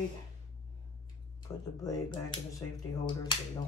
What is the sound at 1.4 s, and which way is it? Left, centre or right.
Speech, centre.